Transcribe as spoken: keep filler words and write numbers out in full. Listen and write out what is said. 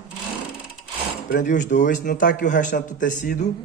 Prendi os dois. Não tá aqui o restante do tecido.